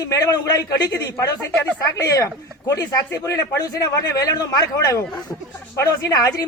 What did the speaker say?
મેળવણ ઉગડાવી કઢી કીધી. પડોશી ત્યાંથી શાક લઈ આવ્યા. ખોટી સાક્ષી પૂરીને પડોશીના વરને વેલણનો માર ખવડાવ્યો. પડોશીને હાજરી.